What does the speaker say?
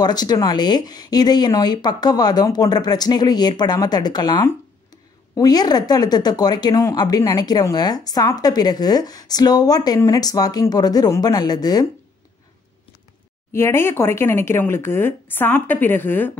குறைச்சிட்டோனாலே இதய நோய், பக்கவாதம் போன்ற பிரச்சனைகளும் ஏற்படாமல் தடுக்கலாம். உயர் ரத்த அழுத்தத்தை குறைக்கணும் அப்படின்னு நினைக்கிறவங்க சாப்பிட்ட பிறகு ஸ்லோவாக 10 மினிட்ஸ் வாக்கிங் போகிறது ரொம்ப நல்லது. எடையை குறைக்க நினைக்கிறவங்களுக்கு சாப்பிட்ட பிறகு